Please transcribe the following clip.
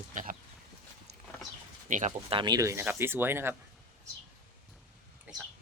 นะครับ นี่ครับผมตามนี้เลยนะครับสวยๆนะครับ นี่ครับ